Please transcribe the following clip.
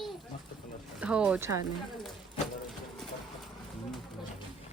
मस्त कलर. हो, छान आहे.